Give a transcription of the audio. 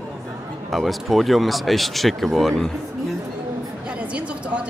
Aber das Podium ist echt schick geworden. Ja, der Sehnsuchtsort.